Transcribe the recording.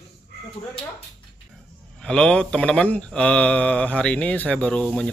Halo teman-teman, hari ini saya baru.